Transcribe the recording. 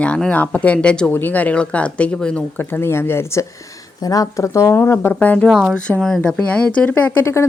ഞാൻ അപ്പൊക്കെ എന്റെ ജോലിയും കാര്യങ്ങളൊക്കെ അകത്തേക്ക് പോയി നോക്കട്ടെ എന്ന് ഞാൻ വിചാരിച്ച്. കാരണം അത്രത്തോളം റബ്ബർ ബാൻഡും ആവശ്യങ്ങളുണ്ട്. അപ്പോൾ ഞാൻ വിചാരിച്ചു ഒരു പാക്കറ്റൊക്കെ.